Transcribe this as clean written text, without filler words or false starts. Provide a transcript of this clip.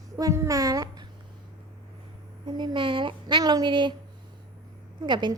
อ้วนไม่มาละ อ้วนไม่มาละนั่งลงดีๆ มันก็เป็น